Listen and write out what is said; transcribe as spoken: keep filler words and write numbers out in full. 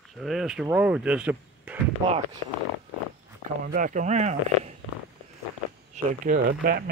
So there's the road, there's the box. I'm coming back around. It's like uh, Batman.